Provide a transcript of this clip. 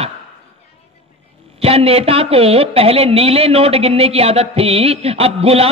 क्या नेता को पहले नीले नोट गिनने की आदत थी, अब गुलाबी।